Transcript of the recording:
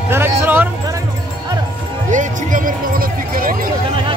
ደረቅ ስለሆነ ደረቅ ነው። ይህቺ ገመድ ነው፣ ሁለቱ ይገናኛል።